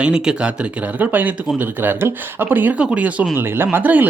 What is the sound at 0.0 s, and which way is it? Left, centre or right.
Speech, centre.